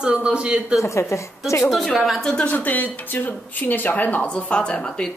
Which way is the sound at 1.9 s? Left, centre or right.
Centre.